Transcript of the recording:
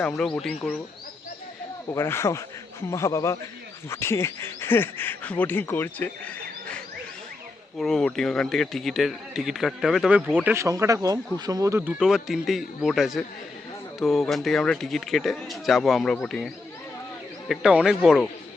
আমরাও বোটিং করব। ওখানে আমার মা বাবা বোটিং করছে। করবো বোটিং, ওখান থেকে টিকিট কাটতে হবে। তবে বোটের সংখ্যাটা কম, খুব সম্ভবত দুটো বা তিনটেই বোট আছে। তো ওখান থেকে আমরা টিকিট কেটে যাবো আমরা বোটিংয়ে। একটা অনেক বড়।